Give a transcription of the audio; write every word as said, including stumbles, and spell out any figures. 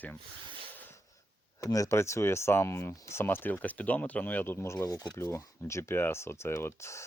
Не працює сам, сама стрілка спідометра, ну, я тут, можливо, куплю G P S, оцей от.